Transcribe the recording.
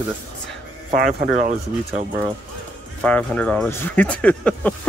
This $500 retail, bro. $500 retail.